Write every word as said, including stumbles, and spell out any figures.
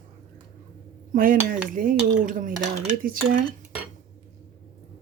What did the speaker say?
Mayonezli yoğurdumu ilave edeceğim.